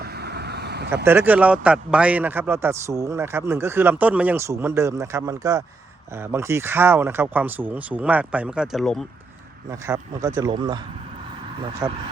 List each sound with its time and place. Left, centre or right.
0.0 s vehicle: right
1.0 s speech: centre
9.8 s speech: centre
11.8 s speech: centre